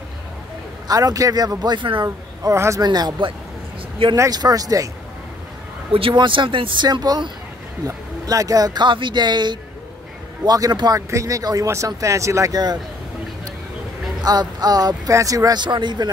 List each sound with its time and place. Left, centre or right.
0.8 s speech: right
2.0 s speech: right
2.8 s speech: right
4.3 s speech: right
6.0 s speech: right
8.8 s speech: right
10.4 s speech: right
11.0 s speech: right
14.2 s speech: right
15.6 s speech: right